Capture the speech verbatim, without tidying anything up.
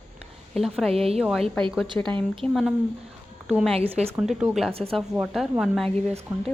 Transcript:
ఇలా ఫ్రై అయ్యి ఆయిల్ పైకి వచ్చే టైంకి మనం టూ మ్యాగీస్ వేసుకుంటే two glasses of water, one Maggi వేసుకుంటే.